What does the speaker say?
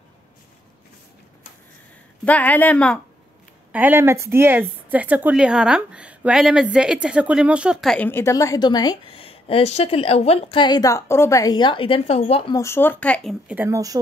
ضع علامة دياز تحت كل هرم وعلامة زائد تحت كل موشور قائم. إذا لاحظوا معي الشكل الأول قاعدة رباعية، إذا فهو موشور قائم. إذا موشور.